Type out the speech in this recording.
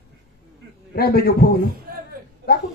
Rembe jopolo. Dhako.